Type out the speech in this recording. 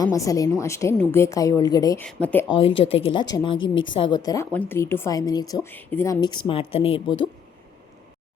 ಮಸಾಲೆನೂ ಅಷ್ಟೇ ನುಗ್ಗೆಕಾಯಿ ಒಳಗಡೆ ಮತ್ತು ಆಯಿಲ್ ಜೊತೆಗೆಲ್ಲ ಚೆನ್ನಾಗಿ ಮಿಕ್ಸ್ ಆಗೋ ಥರ ಒಂದು 3 to 5 minutes ಇದನ್ನು ಮಿಕ್ಸ್ ಮಾಡ್ತಾನೆ ಇರ್ಬೋದು.